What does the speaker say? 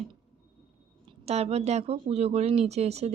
তারপর দেখো পুজো করে নিচে এসে।